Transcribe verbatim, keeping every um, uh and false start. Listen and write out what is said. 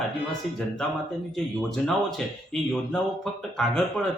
આદિવાસી જનતા માટેની જે યોજનાઓ છે, એ યોજનાઓ ફક્ત કાગળ પર.